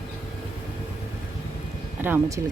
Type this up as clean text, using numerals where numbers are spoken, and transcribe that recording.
రామచిలుక.